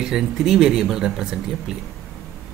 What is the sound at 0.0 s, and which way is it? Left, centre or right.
Speech, centre.